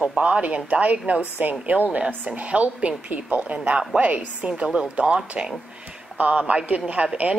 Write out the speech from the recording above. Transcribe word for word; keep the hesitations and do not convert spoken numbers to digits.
Body and diagnosing illness and helping people in that way seemed a little daunting. Um, I didn't have any.